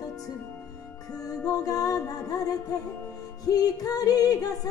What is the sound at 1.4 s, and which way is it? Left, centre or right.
Music, left.